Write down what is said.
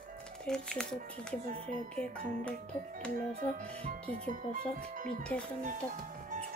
펼치고 뒤집어서 여기에 가운데를 톡 눌러서 뒤집어서 밑에 선을 딱.